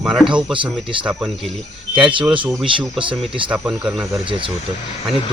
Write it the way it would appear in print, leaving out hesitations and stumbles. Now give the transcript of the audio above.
मराठा उपसमिती स्थापन केली, त्याच वेळेस OBC उपसमिती स्थापन करणं गरजेचं होतं आणि.